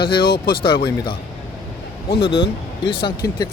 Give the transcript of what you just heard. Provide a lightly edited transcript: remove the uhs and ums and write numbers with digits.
안녕하세요, 퍼스트알보입니다. 오늘은 일산 킨텍스.